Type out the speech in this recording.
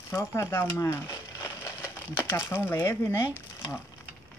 Só pra dar uma... Não ficar tão leve, né? Ó.